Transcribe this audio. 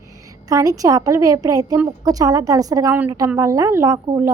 కానీ చేపల వేపుడు అయితే ముక్క చాలా దళసరిగా ఉండటం వల్ల.